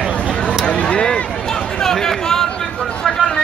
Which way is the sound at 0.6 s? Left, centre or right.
Left.